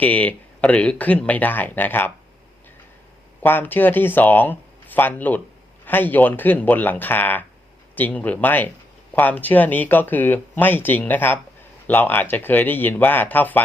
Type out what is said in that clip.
กหรือขึ้นไม่ได้นะครับ ความเชื่อที่ 2 ฟันหลุดให้โยนขึ้นบนหลังคา จริงหรือไม่ ความเชื่อนี้ก็คือไม่จริงนะครับ เราอาจจะเคยได้ยินว่าถ้าฟัน